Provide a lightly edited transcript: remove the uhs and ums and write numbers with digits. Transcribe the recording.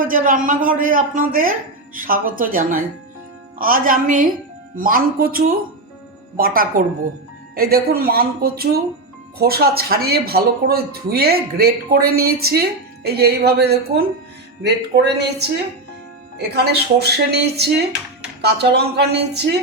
যে রান্নাঘরে আপনাদের স্বাগত জানাই। আজ আমি মানকচু বাটা করব। এই দেখুন, মানকচু খোসা ছাড়িয়ে ভালো করে ধুয়ে গ্রেট করে নিয়েছি। এই যে এইভাবে দেখুন গ্রেট করে নিয়েছি। এখানে সর্ষে নিয়েছি, কাঁচা লঙ্কা নিয়েছি।